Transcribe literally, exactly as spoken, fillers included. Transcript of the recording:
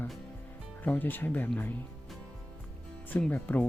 เราจะใช้แบบไหน ซึ่งแบบ Pro